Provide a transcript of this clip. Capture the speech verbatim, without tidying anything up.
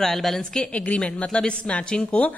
Trial balance के agreement, मतलब इस मैचिंग को।